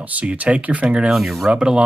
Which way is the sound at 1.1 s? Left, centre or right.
Centre.